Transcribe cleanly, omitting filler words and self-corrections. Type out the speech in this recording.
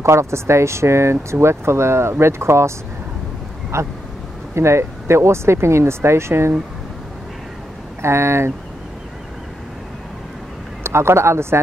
Got off the station to work for the Red Cross. They're all sleeping in the station, and I got to understand.